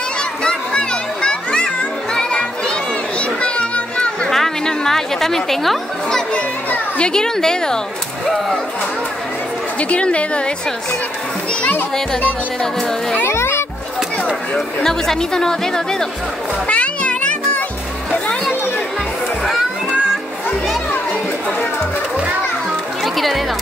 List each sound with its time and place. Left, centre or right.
0.2 s music: centre
3.2 s children playing: left
4.3 s a sound: centre
6.0 s speech: centre
9.8 s speech: left
13.3 s music: left
14.8 s speech: centre
16.6 s music: left
23.0 s music: centre